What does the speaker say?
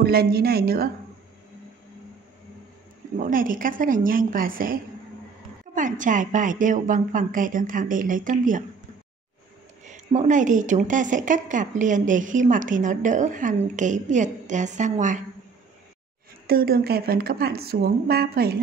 Một lần như này nữa. Mẫu này thì cắt rất là nhanh và dễ. Các bạn trải vải đều bằng phẳng kẻ đường thẳng để lấy tâm điểm. Mẫu này thì chúng ta sẽ cắt cạp liền để khi mặc thì nó đỡ hằn cái biệt ra ngoài. Từ đường kẻ vấn các bạn xuống 3,5.